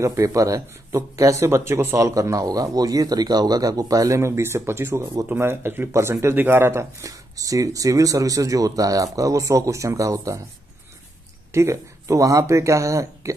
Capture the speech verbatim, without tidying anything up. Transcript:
का पेपर है तो कैसे बच्चे को सॉल्व करना होगा, वो ये तरीका होगा कि आपको पहले में बीस से पच्चीस होगा, वो तो मैं एक्चुअली परसेंटेज दिखा रहा था। सिविल सर्विसेज जो होता है आपका वो सौ क्वेश्चन का होता है, ठीक है। तो वहां पे क्या है कि।